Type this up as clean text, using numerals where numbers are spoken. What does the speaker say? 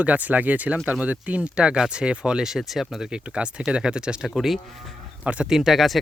গাছ লাগিয়েছিলাম, তার মধ্যে তিনটা গাছে ফল এসেছে। আপনাদেরকে একটু কাছ থেকে দেখাতে চেষ্টা করি। অর্থাৎ তিনটা গাছে।